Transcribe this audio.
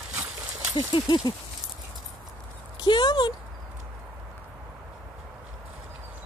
Come on.